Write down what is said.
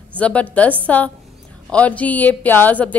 ज़बरदस्त सा। और जी ये प्याज अब।